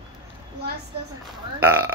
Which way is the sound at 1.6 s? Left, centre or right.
Centre.